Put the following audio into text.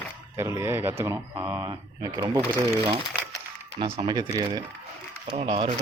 தெரியலையே, கற்றுக்கணும். எனக்கு ரொம்ப பிடிச்சது இதுதான். ஆனால் சமைக்க தெரியாது. பரவாயில்ல, 6.